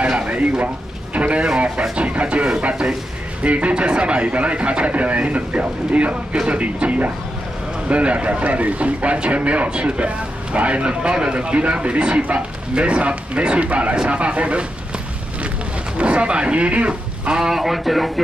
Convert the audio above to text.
台南的以外，賰的哦，县市较少有捌这，因为这只虱目鱼，敢若伊跤车店的彼两条，伊叫做里脊啊，咱两条叫里脊，完全没有刺的。来两包的2斤啊，卖你400，买400来300块。虱目鱼柳啊，按这拢。